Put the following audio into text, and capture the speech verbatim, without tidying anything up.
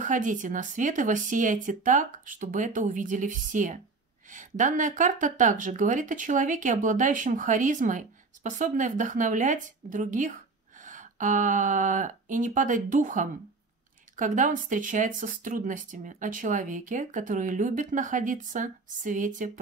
Выходите на свет и воссияйте так, чтобы это увидели все. Данная карта также говорит о человеке, обладающем харизмой, способной вдохновлять других а, и не падать духом, когда он встречается с трудностями, о человеке, который любит находиться в свете.